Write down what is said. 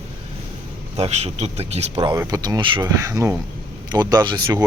Так що тут такі справи, тому що, ну, от навіть сьогодні.